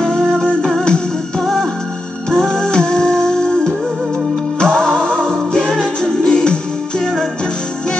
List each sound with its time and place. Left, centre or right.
0.2 s music: centre